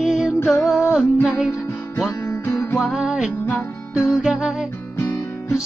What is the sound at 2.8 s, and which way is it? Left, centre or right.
Music, centre.